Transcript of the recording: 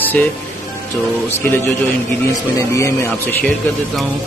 से। तो उसके लिए जो जो इंग्रेडिएंट्स मैंने लिए मैं आपसे शेयर कर देता हूँ।